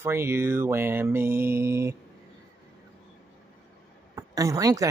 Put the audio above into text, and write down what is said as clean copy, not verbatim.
For you and me. I like that.